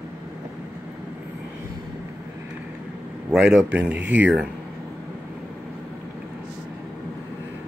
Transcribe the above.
Right up in here.